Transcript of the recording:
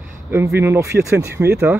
Irgendwie nur noch 4 cm.